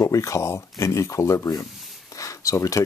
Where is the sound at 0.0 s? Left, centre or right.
Left.